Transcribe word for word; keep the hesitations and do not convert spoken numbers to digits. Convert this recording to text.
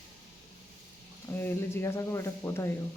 আমি এলে জিজ্ঞাসা করবো এটা কোথায় ও।